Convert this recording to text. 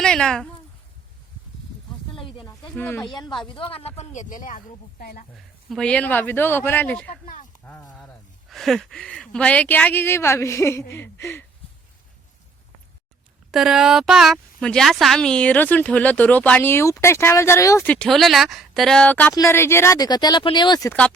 नाही ना. फास्ट लावी दे ना, त्याच्यामुळे भैया आणि भाभी दोघांना पण घेतलेले आज रोप उपटायला. भैया आणि भाभी दोघं पण आले. उपटना. भैया की आगी गई भाभी. तर पहा, म्हणजे असं आम्ही रचून ठेवलं तो रोप आणि उपटायच्या टायमाला जर व्यवस्थित ठेवलं ना, तर कापणारे जे राहते का त्याला पण व्यवस्थित काप.